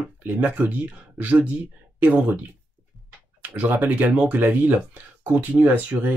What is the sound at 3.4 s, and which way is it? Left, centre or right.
Speech, right.